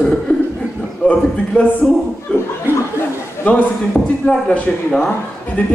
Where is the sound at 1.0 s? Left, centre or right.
Left.